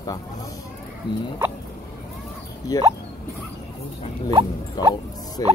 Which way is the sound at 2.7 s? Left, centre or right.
Centre.